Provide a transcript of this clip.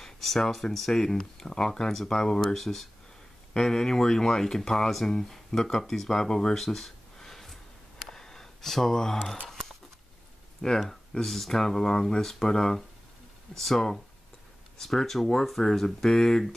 Self and Satan, all kinds of Bible verses. And anywhere you want, you can pause and look up these Bible verses. So, yeah, this is kind of a long list, but so spiritual warfare is a big